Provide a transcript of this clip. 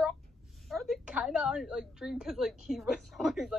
Are they kind of on like Dream? Because like he was the one who's like.